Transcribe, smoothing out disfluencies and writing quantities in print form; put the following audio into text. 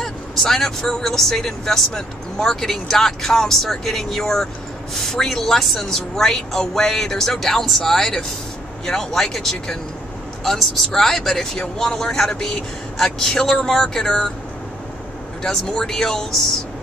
Sign up for realestateinvestmentmarketing.com. Start getting your free lessons right away. There's no downside. If you don't like it, you can unsubscribe. But if you want to learn how to be a killer marketer who does more deals,